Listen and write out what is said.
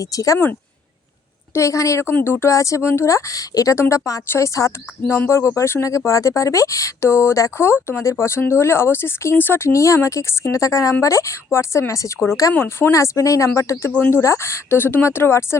দিচ্ছি, কেমন? তো এখানে এরকম দুটো আছে বন্ধুরা, এটা তোমরা 5, 6, 7 নম্বর গোপাল সোনাকে পড়াতে পারবে। তো দেখো, তোমাদের পছন্দ হলে অবশ্যই স্ক্রিনশট নিয়ে আমাকে স্ক্রিনে থাকা নাম্বারে হোয়াটসঅ্যাপ মেসেজ করো, কেমন? ফোন আসবে না এই নাম্বারটাতে বন্ধুরা, তো শুধুমাত্র হোয়াটসঅ্যাপ।